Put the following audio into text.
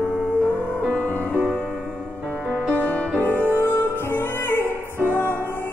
You came flying.